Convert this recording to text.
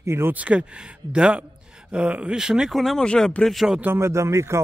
i ljudske, da više niko ne može da priča o tome da mi kao